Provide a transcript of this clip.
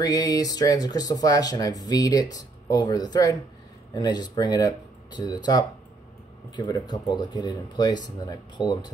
Three strands of Krystalflash, and I V'd it over the thread, and I just bring it up to the top, give it a couple to get it in place, and then I pull them to